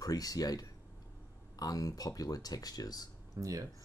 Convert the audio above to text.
Appreciate unpopular textures. Yeah.